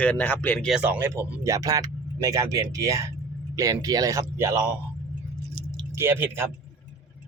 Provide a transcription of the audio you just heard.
ชิญนะครับ เปลี่ยนเกียร์2ให้ผม อย่าพลาดในการเปลี่ยนเกียร์ เปลี่ยนเกียร์เลยครับ อย่ารอ เกียร์ผิดครับ